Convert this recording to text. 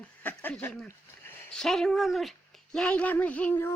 Gidemem. Serin olur. Yaylamızın yolu.